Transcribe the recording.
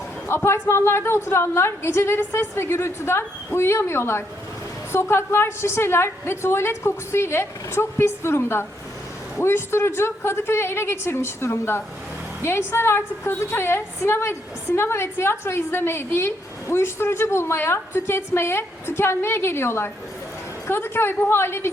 Apartmanlarda oturanlar geceleri ses ve gürültüden uyuyamıyorlar. Sokaklar şişeler ve tuvalet kokusu ile çok pis durumda. Uyuşturucu Kadıköy'ü ele geçirmiş durumda. Gençler artık Kadıköy'e sinema ve tiyatro izlemeye değil, uyuşturucu bulmaya, tüketmeye, tükenmeye geliyorlar. Kadıköy bu hale bir